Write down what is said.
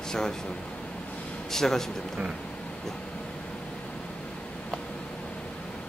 시작하시면 됩니다. 예.